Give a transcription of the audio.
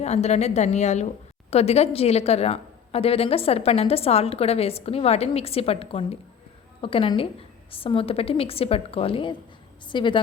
అందులోనే ధనియాలు, కొద్దిగా జీలకర్ర, అదేవిధంగా సరిపడినంత సాల్ట్ కూడా వేసుకుని వాటిని మిక్సీ పట్టుకోండి. ఓకేనండి. సో మూత పెట్టి మిక్సీ పట్టుకోవాలి. సో ఈ విధంగా.